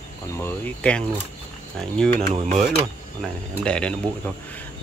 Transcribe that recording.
Còn mới keng luôn. Đấy, như là nồi mới luôn. Con này em để đây nó bụi thôi.